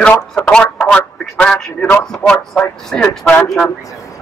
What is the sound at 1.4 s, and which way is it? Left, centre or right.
A man's voice, centre.